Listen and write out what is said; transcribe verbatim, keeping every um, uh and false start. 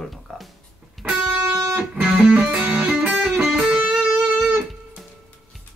るのか。